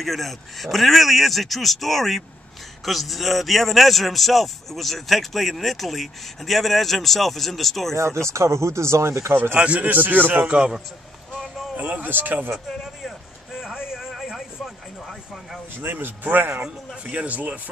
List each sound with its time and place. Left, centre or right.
0.0 s speech: centre
7.9 s speech: right
9.6 s a man's voice: right
9.8 s speech: right
10.4 s a man's voice: centre
11.7 s speech: right
13.0 s a sound: centre
13.7 s vehicle: centre
15.8 s speech: right
17.1 s speech: right